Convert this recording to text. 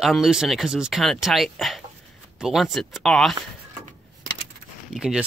unloosen it because it was kind of tight. But once it's off, you can just